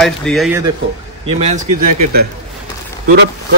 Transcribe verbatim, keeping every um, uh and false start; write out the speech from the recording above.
Price दिया है। ये देखो, ये मेंस की जैकेट है, पूरा।